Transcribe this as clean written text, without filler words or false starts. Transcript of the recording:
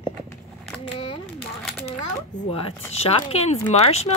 And then marshmallows. What? Shopkins marshmallows?